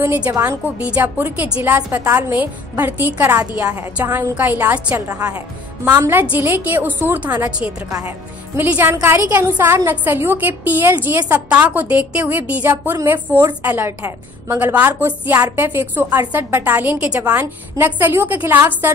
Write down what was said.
ने जवान को बीजापुर के जिला अस्पताल में भर्ती करा दिया है, जहां उनका इलाज चल रहा है। मामला जिले के उसूर थाना क्षेत्र का है। मिली जानकारी के अनुसार नक्सलियों के PLGA सप्ताह को देखते हुए बीजापुर में फोर्स अलर्ट है। मंगलवार को CRPF 168 battalion के जवान नक्सलियों के खिलाफ सर्च